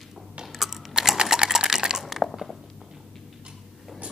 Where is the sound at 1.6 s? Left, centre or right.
Centre.